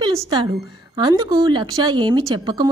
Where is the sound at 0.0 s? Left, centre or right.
Centre.